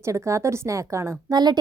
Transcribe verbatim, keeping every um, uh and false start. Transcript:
എടുക്കാത്തൊരു സ്നാക്കാണ്. നല്ല.